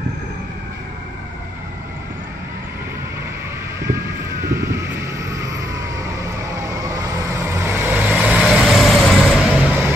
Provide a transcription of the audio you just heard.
(no speech)